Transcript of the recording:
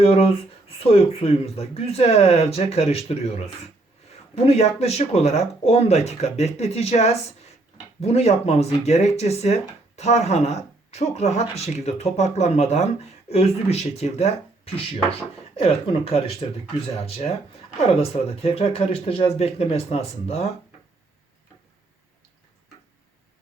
Soğuk suyumuzla güzelce karıştırıyoruz. Bunu yaklaşık olarak 10 dakika bekleteceğiz. Bunu yapmamızın gerekçesi tarhana çok rahat bir şekilde topaklanmadan özlü bir şekilde pişiyor. Evet, bunu karıştırdık güzelce. Arada sırada tekrar karıştıracağız bekleme esnasında.